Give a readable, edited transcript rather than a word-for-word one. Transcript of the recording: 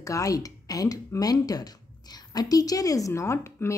Guide and mentor. A teacher is not